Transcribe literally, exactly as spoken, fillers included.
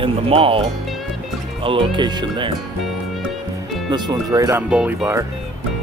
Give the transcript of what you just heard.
In the mall, a location there. This one's right on Bolivar.